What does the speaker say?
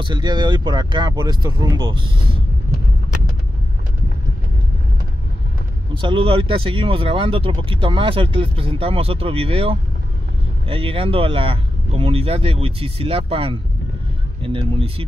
El día de hoy por acá, por estos rumbos. Un saludo, ahorita seguimos grabando otro poquito más, ahorita les presentamos otro video. Ya llegando a la comunidad de Huitzizilapan, en el municipio.